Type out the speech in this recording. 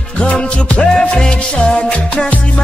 Come to perfection.